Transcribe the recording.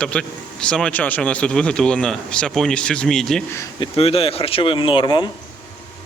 Тобто сама чаша у нас тут виготовлена вся повністю з міді, відповідає харчовим нормам.